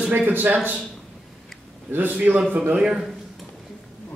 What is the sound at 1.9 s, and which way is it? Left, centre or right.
Speech, right.